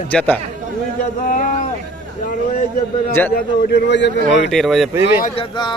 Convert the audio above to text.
జత? 120 చెప్పి. ఇవి?